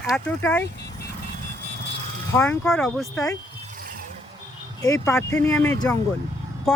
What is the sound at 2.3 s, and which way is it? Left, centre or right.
Speech, centre.